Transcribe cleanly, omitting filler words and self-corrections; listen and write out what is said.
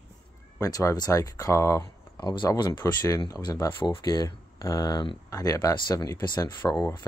Went to overtake a car. I wasn't pushing. I was in about fourth gear. I had it about 70% throttle, I